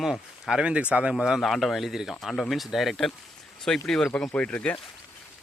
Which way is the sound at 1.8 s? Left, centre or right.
Centre.